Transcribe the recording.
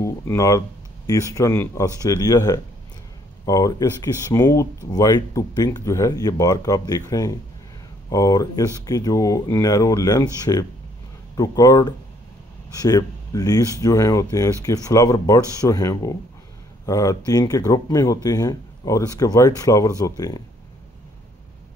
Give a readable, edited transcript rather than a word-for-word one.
North eastern Australia है और इसकी smooth white to pink जो है ये बार्क आप देख रहे हैं और इसके जो narrow lens shape to curved shape leaves जो हैं होते हैं, इसके फ्लावर बड्स जो हैं वो तीन के ग्रुप में होते हैं और इसके वाइट फ्लावर्स होते हैं।